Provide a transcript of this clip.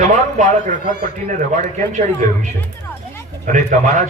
તમારું બાળક રખડપટ્ટીને રવાડે કેમ ચડી ગયું છે? અને તમારા